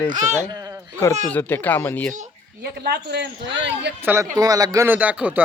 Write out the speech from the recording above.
यायचं काय कर तुझं ते काम आणि ये. एक लातूर आहे एक. चला, तुम्हाला गणू दाखवतो.